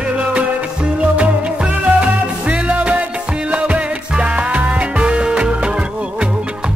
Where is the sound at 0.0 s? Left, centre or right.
Right.